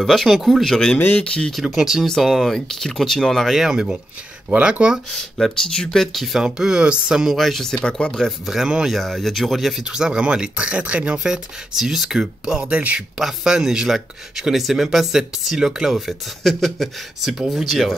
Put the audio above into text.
Vachement cool, j'aurais aimé qu'il le continue en arrière, mais bon. Voilà quoi. La petite jupette qui fait un peu samouraï, je sais pas quoi. Bref, vraiment, il y a du relief et tout ça. Vraiment, elle est très très bien faite. C'est juste que, bordel, je suis pas fan et je connaissais même pas cette Psylocke là, au fait. C'est pour vous dire.